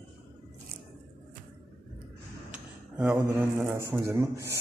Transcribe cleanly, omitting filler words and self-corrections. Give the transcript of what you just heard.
عذرا، عفوا زعما.